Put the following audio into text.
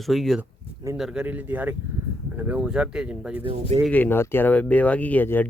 સુઈ ગયો હતો, નીંદર કરી લીધી હારી. અને બે હું ચડતી હતી ને પછી બે હું બેસી ગઈ ને અત્યારે હવે 2 વાગી ગયા છે.